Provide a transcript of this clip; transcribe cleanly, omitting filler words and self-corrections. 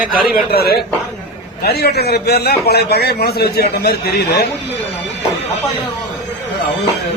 கறி வெட்டுறாரு. கறி வெட்டுங்கிற பேர்ல பழைய பகையை மனசுல வச்சு வெட்ட மாதிரி தெரியுது.